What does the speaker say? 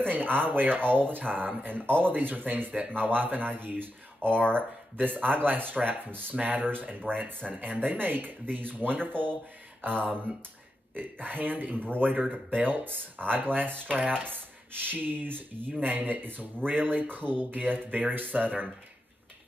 Thing I wear all the time, and all of these are things that my wife and I use, are this eyeglass strap from Smathers and Branson, and they make these wonderful hand-embroidered belts, eyeglass straps, shoes, you name it. It's a really cool gift, very Southern.